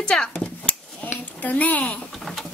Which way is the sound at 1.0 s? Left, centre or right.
Left.